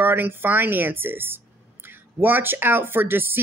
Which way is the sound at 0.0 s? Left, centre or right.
Right.